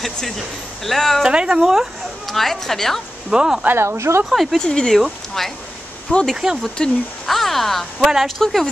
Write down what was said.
Hello. Ça va les amoureux? Ouais, très bien. Bon, alors je reprends mes petites vidéos pour décrire vos tenues. Ah. Voilà, je trouve que vous